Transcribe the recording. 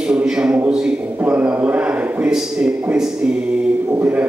Diciamo così, un po' a lavorare questi operatori.